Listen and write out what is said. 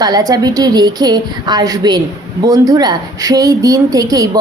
তালাচাবিটি রেখে আসবেন। বন্ধুরা, সেই দিন থেকেই।